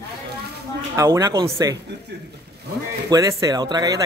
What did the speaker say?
A una con C. Puede ser, a otra galleta.